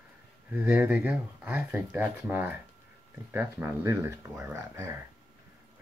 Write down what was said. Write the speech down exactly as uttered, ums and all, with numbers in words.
There they go. I think that's my, I think that's my littlest boy right there.